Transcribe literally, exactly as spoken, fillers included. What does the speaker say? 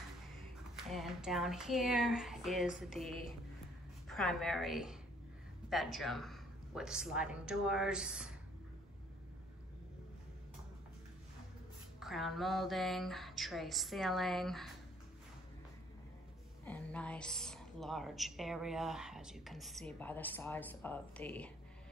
And down here is the primary bedroom with sliding doors, crown molding, tray ceiling, and nice large area, as you can see by the size of the